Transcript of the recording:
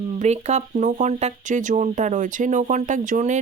Breakup no contact যে জোনটা রয়েছে, নো কন্ট্যাক্ট জোনের।